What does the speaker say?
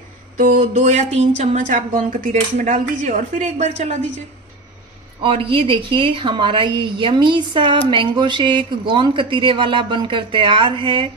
तो 2 या 3 चम्मच आप गोंद कतीरा इसमें डाल दीजिए और फिर एक बार चला दीजिए। और ये देखिए हमारा ये यमी सा मैंगो शेक गोंद कतीरे वाला बनकर तैयार है।